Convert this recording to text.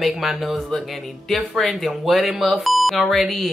Make my nose look any different than what it motherfucking already